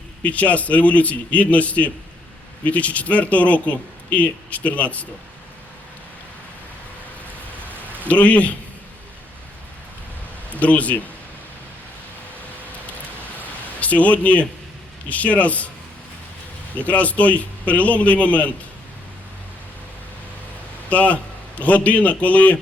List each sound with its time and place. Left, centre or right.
0.2 s speech: left
8.0 s speech: left
10.6 s speech: left
13.7 s speech: left
16.7 s speech: left
20.9 s speech: left